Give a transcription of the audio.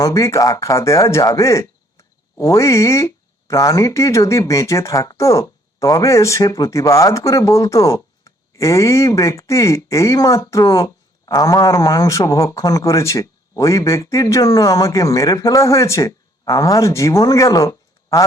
মানবিক আখ্যা দেয়া যাবে? ওই প্রাণীটি যদি বেঁচে থাকতো তবে সে প্রতিবাদ করে বলতো, এই ব্যক্তি এইমাত্র আমার মাংস ভক্ষণ করেছে, ওই ব্যক্তির জন্য আমাকে মেরে ফেলা হয়েছে, আমার জীবন গেল। আর